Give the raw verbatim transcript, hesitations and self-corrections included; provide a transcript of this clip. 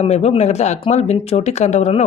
ಮೆಹಬೂಬ್ ನಗರದ ಅಕ್ಮಲ್ ಬಿನ್ ಚೋಟಿ ಖಾನ್ ರವರನ್ನು.